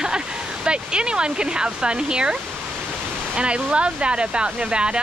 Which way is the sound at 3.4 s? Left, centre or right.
Right.